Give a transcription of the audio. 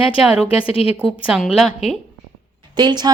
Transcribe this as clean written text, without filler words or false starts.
आरोग्यासाठी हे खूप चांगलं आहे. तेल छान.